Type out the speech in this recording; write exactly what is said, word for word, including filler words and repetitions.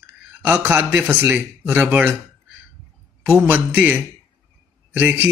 अखाद्य फसलें रबड़, भूमध्य रेखीय।